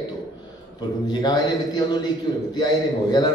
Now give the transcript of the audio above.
Porque uno llegaba y le metía uno líquido, le metía aire, movía la